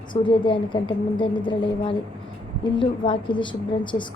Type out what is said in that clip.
సూర్యోదయానికంటే ముందే నిద్ర లేవాలి. ఇల్లు వాకిలి శుభ్రం చేసుకోవాలి.